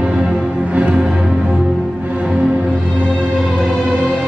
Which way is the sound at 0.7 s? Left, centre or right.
Right.